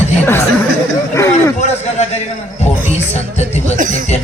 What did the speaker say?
पोरच करता करीना म्हणे. पोटी संतती वतनी.